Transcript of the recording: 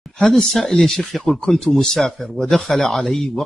هذا السائل يا شيخ يقول: كنت مسافر ودخل علي.